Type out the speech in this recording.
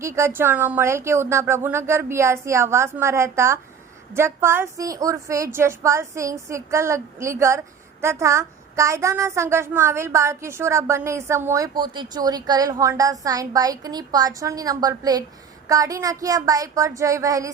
હકીકત જાણવા મળેલ કે ઉધના પ્રભુનગર બીઆરસી આવાસમાં રહેતા જગપાલસિંહ ઉર્ફે જશપાલસિંહ સિકલીગર તથા કાયદાના સંઘર્ષમાં આવેલ બાળકિશોર, આ બંને ઇસમોએ પોતે ચોરી કરેલ હોન્ડા સાઇન બાઇકની પાછળની નંબર પ્લેટ કાઢી નાખી આ બાઇક પર જઈ વહેલી.